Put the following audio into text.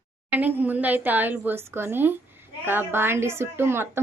And ముందు అయితే oil పోసుకొని బాండి చుట్టూ మొత్తం.